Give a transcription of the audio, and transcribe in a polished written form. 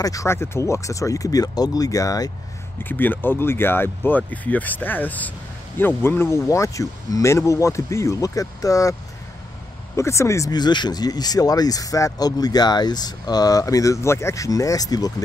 Attracted to looks. That's right. You could be an ugly guy. You could be an ugly guy, but if you have status, you know, women will want you. Men will want to be you. Look at some of these musicians. You see a lot of these fat, ugly guys. I mean, they're like actually nasty looking.